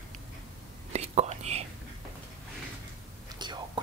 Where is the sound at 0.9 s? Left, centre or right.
Right.